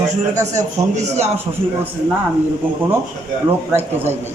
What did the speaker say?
শ্বশুরের কাছে ফোন দিছি, আমার শ্বশুর বলছে না, আমি এরকম কোনো লোক রাখতে যাই নাই।